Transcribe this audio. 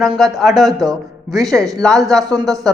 रंगात आढळतं. विशेष लाल जास्वंद.